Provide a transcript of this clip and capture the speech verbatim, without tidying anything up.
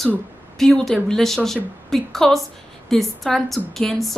To build a relationship because they stand to gain.